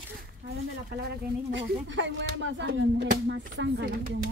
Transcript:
Hablando de la palabra que me dijo José. Ay, mujeres más zánganas. Ay, mujeres más zánganas que un